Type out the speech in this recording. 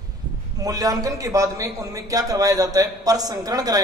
मूल्यांकन के बाद में उनमें क्या करवाया जाता है, परसंकरण कराया।